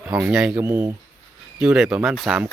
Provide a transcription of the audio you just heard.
ห้องใหญ่กว่าหมู่ อยู่ได้ประมาณสาม